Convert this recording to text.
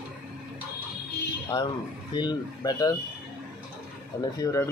I am feel better, and if you